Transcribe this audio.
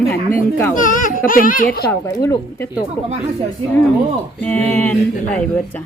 หัน19ก็เป็น79ก็อุ้ยลูกจะตกลูก ก็ว่า50 ตัว แม่นได้เบิดจ้ะ